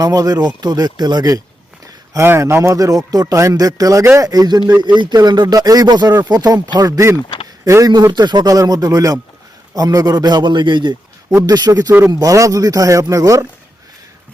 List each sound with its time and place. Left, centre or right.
0.0 s speech: right
2.1 s speech: right
2.7 s speech: right
11.4 s speech: right
11.9 s speech: right
12.1 s speech: right